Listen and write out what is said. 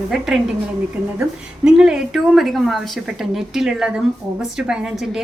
ട്രെൻഡിങ്ങിൽ നിൽക്കുന്നതും നിങ്ങൾ ഏറ്റവും അധികം ആവശ്യപ്പെട്ട നെറ്റിലുള്ളതും ഓഗസ്റ്റ് 15-ന്റെ.